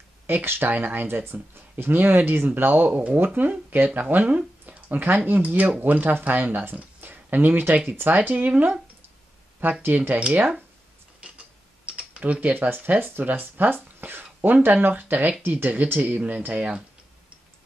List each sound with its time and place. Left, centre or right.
0.3 s speech: right
10.1 s speech: right
11.1 s a sound: right
11.9 s speech: right